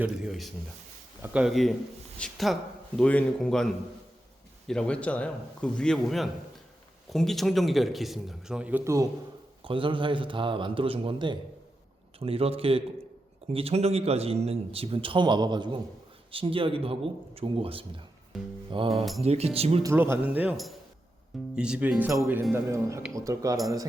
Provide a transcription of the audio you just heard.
되어 있습니다. 아까 여기 식탁 놓여 있는 공간이라고 했잖아요. 그 위에 보면 공기청정기가 이렇게 있습니다. 그래서 이것도 건설사에서 다 만들어 준 건데 저는 이렇게 공기청정기까지 있는 집은 처음 와봐가지고 신기하기도 하고 좋은 것 같습니다. 아, 이제 이렇게 집을 둘러봤는데요. 이 집에 이사 오게 된다면 어떨까라는